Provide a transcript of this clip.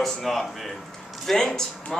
Was not me. Vent.